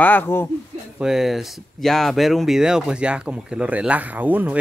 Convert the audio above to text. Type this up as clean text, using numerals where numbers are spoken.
Pues ya ver un video, pues ya como que lo relaja a uno.